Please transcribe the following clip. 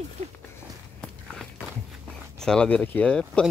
Essa ladeira aqui é pânico.